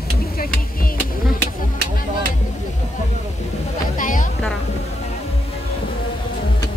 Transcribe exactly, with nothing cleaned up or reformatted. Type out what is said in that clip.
Picture taking. Kasama namin nandun sa baba. Baba tayo? Tara.